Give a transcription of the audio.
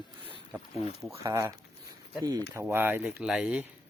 กับปู่ภูคา ที่ถวายเหล็กไหล